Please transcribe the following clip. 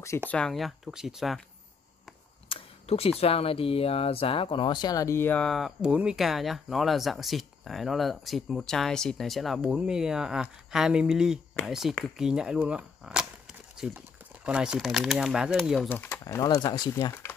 Xịt xoang nhá, thuốc xịt xoang. Thuốc xịt xoang này thì giá của nó sẽ là đi 40k nhá. Nó là dạng xịt. Đấy, nó là dạng xịt, một chai xịt này sẽ là 20 ml. Đấy, xịt cực kỳ nhạy luôn đó. Đấy, xịt con này xịt này thì bên em bán rất là nhiều rồi. Đấy, nó là dạng xịt nha.